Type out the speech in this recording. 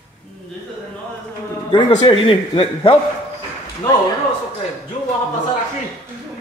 Gringos here, you need help? No, no, it's okay. You vas a pasar aquí.